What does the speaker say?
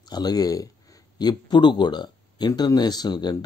అలాగే ఎప్పుడు కూడా ఇంటర్నేషనల్ కంటే.